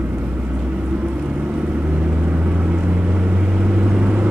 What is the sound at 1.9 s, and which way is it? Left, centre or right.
Vehicle, right.